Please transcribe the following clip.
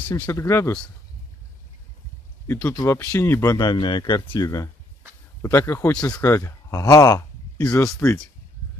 80 градусов. И тут вообще не банальная картина. Вот так и хочется сказать «ага» и застыть.